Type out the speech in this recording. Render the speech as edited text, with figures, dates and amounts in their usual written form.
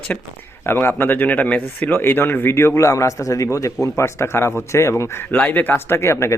এবং আপনাদের জন্য এটা মেসেজ ছিল। এই ধরনের ভিডিওগুলো আমরা আস্তে আস্তে দিব যে কোন পার্টসটা খারাপ হচ্ছে এবং লাইভে কাজটাকে আপনাকে।